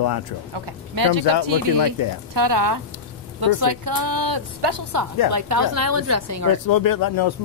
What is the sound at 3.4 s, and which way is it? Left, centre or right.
A woman's voice, right.